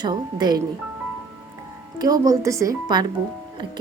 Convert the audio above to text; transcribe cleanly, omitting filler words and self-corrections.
দেয়নি। কেউ বলতেছে পারবো, আর।